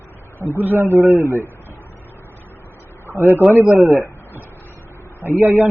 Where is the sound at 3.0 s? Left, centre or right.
Right.